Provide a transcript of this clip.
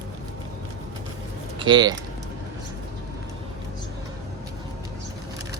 โอเค